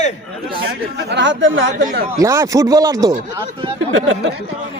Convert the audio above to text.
না, ফুটবলার তো।